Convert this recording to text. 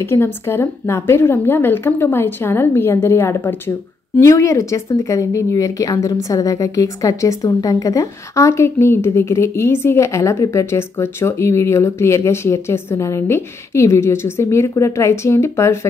అందరికీ నమస్కారం. నా పేరు Ramya. Welcome to my channel మీ అందరి ఆడపడుచు. న్యూ ఇయర్ వచ్చేస్తుంది కదండి. న్యూ ఇయర్కి అందరం సరదాగా కేక్స్ కట్ చేస్తూ ఉంటాం కదా. ఆ కేక్ని ఇంటి దగ్గరే ఈజీగా ఎలా ప్రిపేర్ చేసుకోవచ్చో ఈ వీడియోలో క్లియర్గా షేర్ చేస్తున్నానండి. ఈ వీడియో చూసి మీరు కూడా ట్రై చేయండి. పర్ఫెక్ట్.